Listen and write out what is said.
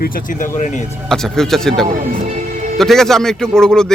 Future চিন্তা করে নিয়েছি। আচ্ছা, ফিউচার চিন্তা করে। তো ঠিক আছে, আমি একটু গরুগুলো।